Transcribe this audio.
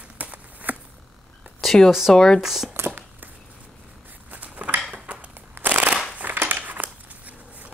Two of Swords.